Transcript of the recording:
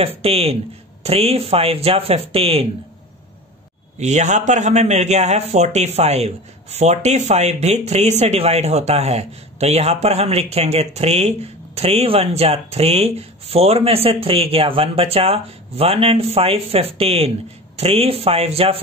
15, 3 5 जा 15। यहाँ पर हमें मिल गया है 45। 45 भी 3 से डिवाइड होता है, तो यहाँ पर हम लिखेंगे 3, 3 1 जा 3, 4 में से 3 गया 1 बचा, 1 एंड 5 15, 3 5 जा।